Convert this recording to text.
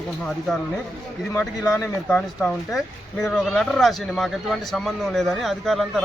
అధికారులని ఇది మటుకు ఇలానే మీరు కానిస్తూ ఉంటే మీరు ఒక లెటర్ రాసిండి, మాకు ఎటువంటి సంబంధం లేదని అధికారులంతా.